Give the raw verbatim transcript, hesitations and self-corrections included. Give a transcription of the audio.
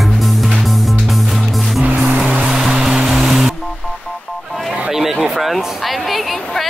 Are you making friends? I'm making friends.